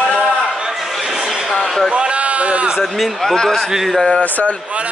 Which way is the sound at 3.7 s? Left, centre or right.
Centre.